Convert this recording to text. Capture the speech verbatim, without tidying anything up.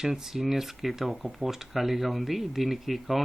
సీనియర్స్కి అయితే ఒక పోస్ట్ ఖాళీగా ఉంది. దీనికి.